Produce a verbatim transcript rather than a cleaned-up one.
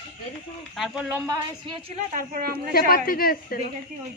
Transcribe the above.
তারপর লম্বা হয়ে শুয়েছিল, তারপর আমরা সেপার থেকে এসছে। দেখেছি ওই।